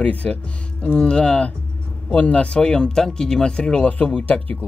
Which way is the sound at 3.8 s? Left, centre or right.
Left.